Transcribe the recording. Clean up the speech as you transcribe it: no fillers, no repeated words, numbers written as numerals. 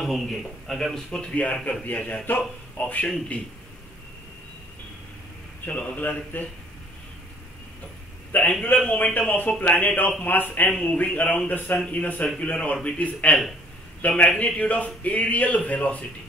होंगे अगर उसको 3R कर दिया जाए तो, ऑप्शन डी। चलो अगला देखते हैं। The angular momentum of a planet of mass m moving around the sun in a circular orbit is L. The magnitude of areal velocity.